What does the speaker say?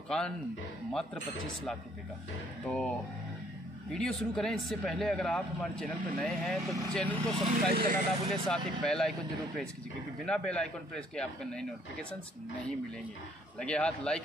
मकान मात्र 25 लाख रुपए का। तो वीडियो शुरू करें इससे पहले अगर आप हमारे चैनल पर नए हैं तो चैनल को सब्सक्राइब करना ना भूलें, साथ ही बेल आइकन जरूर प्रेस कीजिए, क्योंकि बिना bell icon press के आपको नए नोटिफिकेशंस नहीं मिलेंगे। लगे हाथ लाइक।